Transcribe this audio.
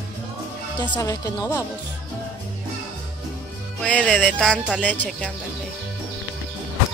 Ya sabes que no vamos. Puede de tanta leche que anda aquí.